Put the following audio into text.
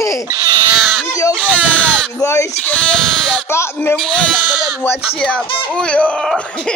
Mjogoo jamani, ngoja hapa, mmemwona? Ngoja nimwachie hapa huyo.